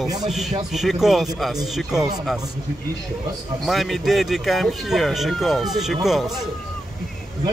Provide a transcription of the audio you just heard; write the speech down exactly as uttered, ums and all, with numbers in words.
She calls us, she calls us. Mommy, daddy, come here. She calls, she calls.